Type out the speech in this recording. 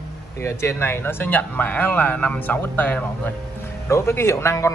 Thì ở trên này nó sẽ nhận mã là 56XT mọi người. Đối với cái hiệu năng con.